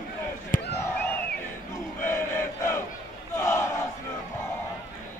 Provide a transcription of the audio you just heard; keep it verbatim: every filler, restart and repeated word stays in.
Numele tău, țara străbate.